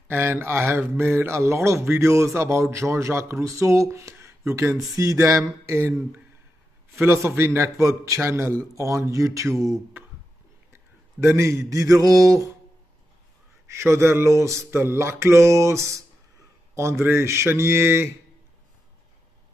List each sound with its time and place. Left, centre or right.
0.1 s speech: right
4.9 s music: right
7.0 s speech: right
8.7 s music: right
11.2 s music: right
13.7 s music: right
17.0 s speech: right